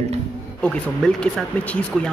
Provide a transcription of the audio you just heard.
Okay, so milk के साथ में चीज़ को यहाँ।